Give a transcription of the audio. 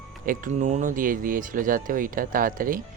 একটু নুনও দিয়ে দিয়েছিল যাতে ওইটা তাড়াতাড়ি।